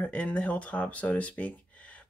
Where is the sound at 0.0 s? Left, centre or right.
Centre.